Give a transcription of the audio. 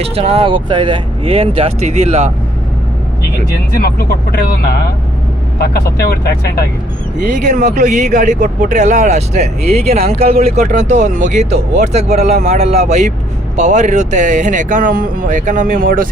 ಎಷ್ಟು ಚೆನ್ನಾಗಿ ಹೋಗ್ತಾ ಇದೆ, ಏನು ಜಾಸ್ತಿ ಇದಿಲ್ಲ. ಈಗಿನ ಜೆನ್ಜಿ ಮಕ್ಳು ಕೊಟ್ಬಿಟ್ರೆ ಅದನ್ನ ಪಕ್ಕ ಸತ್ತೇ ಹೋಗಿರುತ್ತೆ ಆಕ್ಸಿಡೆಂಟ್ ಆಗಿ. ಈಗಿನ ಮಕ್ಳಿಗೆ ಈ ಗಾಡಿ ಕೊಟ್ಬಿಟ್ರೆ ಎಲ್ಲ ಅಷ್ಟೇ. ಈಗಿನ ಅಂಕಲ್ಗಳಿಗೆ ಕೊಟ್ರಂತೂ ಒಂದು ಮುಗೀತು, ಓಡ್ಸಕ್ಕೆ ಬರಲ್ಲ, ಮಾಡಲ್ಲ. ವೈಪ್ ಪವರ್ ಇರುತ್ತೆ, ಏನು ಎಕಾನಮಿ ಮೋಡು.